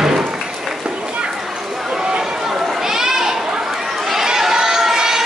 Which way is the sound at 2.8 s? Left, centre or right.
Centre.